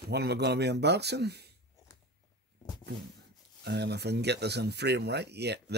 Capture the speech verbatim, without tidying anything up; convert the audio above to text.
What am I gonna be unboxing? And if I can get this in frame right, yeah.